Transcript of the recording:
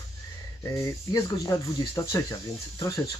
Jest godzina 23, więc troszeczkę.